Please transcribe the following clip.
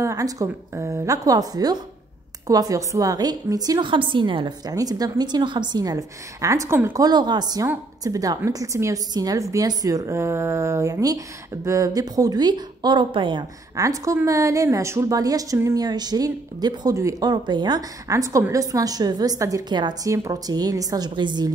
عندكم la coiffure soirée 250 الف، يعني تبدا ب 250 الف. عندكم ال coloration تبدا من 360 الف، bien sûr يعني ب des produits européens. عندكم les mèches وال balayage 820 des produits européens. عندكم le soin cheveux، c'est-à-dire kératine، protéine، lissage brésilien.